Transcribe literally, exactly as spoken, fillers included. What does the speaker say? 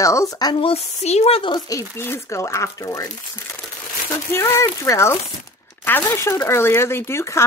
And we'll see where those A Bs go afterwards. So here are our drills. As I showed earlier, they do come